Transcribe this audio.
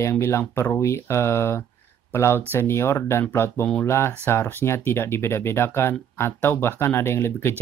Yang bilang pelaut senior dan pelaut pemula seharusnya tidak dibeda-bedakan, atau bahkan ada yang lebih kejam.